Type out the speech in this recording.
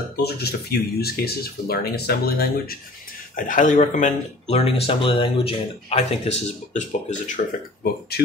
Those are just a few use cases for learning assembly language. I'd highly recommend learning assembly language, and I think this book is a terrific book to